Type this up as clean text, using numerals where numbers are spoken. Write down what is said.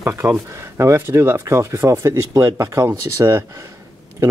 Back on. Now we have to do that, of course, before I fit this blade back on. It's going to